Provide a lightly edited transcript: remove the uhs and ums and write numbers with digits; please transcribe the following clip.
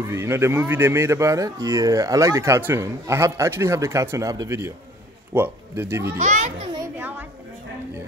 You know the movie they made about it? Yeah, I like the cartoon. I actually have the cartoon. I have the video. Well, the DVD. I like the movie. I like the movie. Yeah.